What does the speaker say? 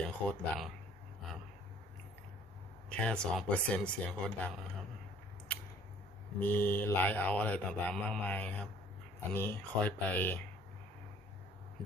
ยงโคตรดังนะครับ แค่2%เสียงโคตรดังนะครับ มี line out อะไรต่างๆมากมายครับ อันนี้ค่อยไป